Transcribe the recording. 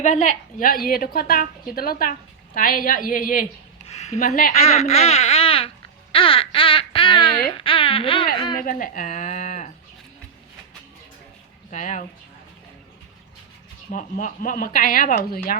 ဘက်လှည့်ရရေတစ်ခွက်တောင်းရေတစ်လောက်တောင်းဒါရရရေရေဒီမှာလှည့်အဲ့ဘက်မလှည့် အာအာအာ ရေမမေဘက်လှည့်မမေဘက်လှည့်အာကိုင်ရအောင်မော့မော့မော့မကိုင်ရပါဘူးဆိုရ။